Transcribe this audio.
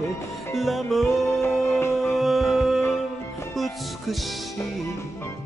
L'amour 美しい。